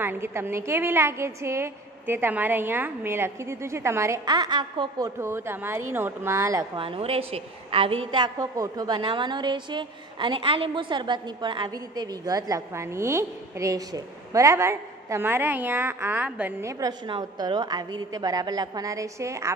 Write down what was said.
વાનગી તમને કેવી લાગે છે તે તમારે અહીંયા મેં લખી દીધું છે. તમારે આ આખો કોઠો તમારી નોટમાં લખવાનો રહેશે. આવી રીતે આખો કોઠો બનાવવાનો રહેશે અને આ લીંબુ શરબતની પણ આવી રીતે વિગત લખવાની રહેશે, બરાબર? તમારે અહીંયા આ બંને પ્રશ્નના ઉત્તરો આવી રીતે બરાબર લખવાના રહેશે. આ.